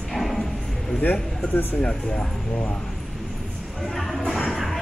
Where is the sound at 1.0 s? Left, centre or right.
Left.